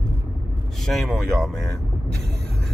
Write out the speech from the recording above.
Shame on y'all, man.